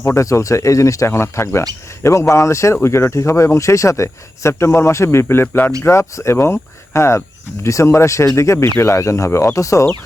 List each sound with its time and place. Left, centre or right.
0.0 s speech: left